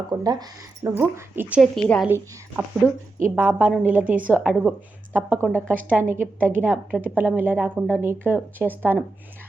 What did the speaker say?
కాకుండా నువ్వు ఇచ్చే తీరాలి. అప్పుడు ఈ బాబాను నిలదీసు అడుగు. తప్పకుండా కష్టానికి తగిన ప్రతిఫలం ఇలా రాకుండా నీకు చేస్తాను.